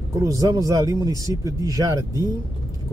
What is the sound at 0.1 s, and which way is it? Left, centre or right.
Speech, centre.